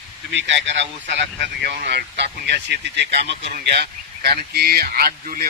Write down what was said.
तुम्ही काय करा, ऊसाला खत घेऊन टाकून घ्या, शेतीचे कामं करून घ्या, कारण की 8 जुलै.